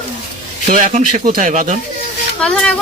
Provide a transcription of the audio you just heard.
তো এখন সে কোথায় বাঁধন? বাঁধন।